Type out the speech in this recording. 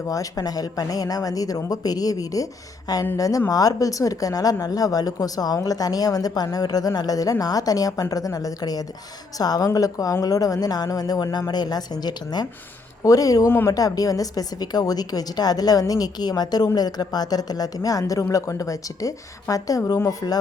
Wash பண்ண help பண்ணேன். ஏன்னா வந்து இது ரொம்ப பெரிய வீடு அண்ட் வந்து மார்பிள்ஸும் இருக்கிறதுனால நல்லா வழுக்கும். ஸோ அவங்கள தனியாக வந்து பண்ண விடுறதும் நல்லது இல்லை, நான் தனியாக பண்ணுறதும் நல்லது கிடையாது. ஸோ அவங்களோட வந்து நானும் வந்து ஒன்றா மட எல்லாம் செஞ்சிட்ருந்தேன். ஒரு ரூமை மட்டும் அப்படியே வந்து ஸ்பெசிஃபிக்காக ஒதுக்கி வச்சுட்டு அதில் வந்து இங்கே மற்ற ரூமில் இருக்கிற பாத்திரத்தை எல்லாத்தையுமே அந்த ரூமில் கொண்டு வச்சுட்டு மற்ற ரூமை ஃபுல்லாக.